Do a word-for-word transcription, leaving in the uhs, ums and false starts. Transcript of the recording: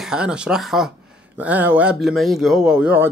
أنا اشرحها آه وقبل ما يجي هو ويقعد.